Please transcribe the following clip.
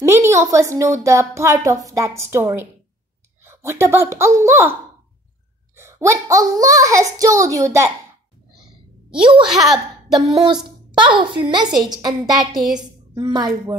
Many of us know the part of that story. What about Allah? When Allah has told you that you have the most powerful message, and that is my word.